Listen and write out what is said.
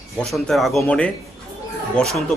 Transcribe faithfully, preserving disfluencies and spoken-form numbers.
বসন্তের আগমনে বসন্ত।